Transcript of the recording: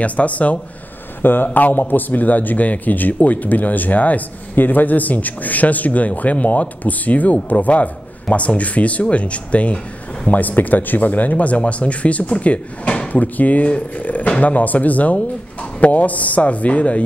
Esta ação, há uma possibilidade de ganho aqui de 8 bilhões de reais, e ele vai dizer assim, chance de ganho remoto, possível, provável. Uma ação difícil, a gente tem uma expectativa grande, mas é uma ação difícil, por quê? Porque, na nossa visão, possa haver aí